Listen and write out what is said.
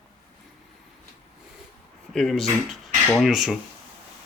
Evimizin banyosu.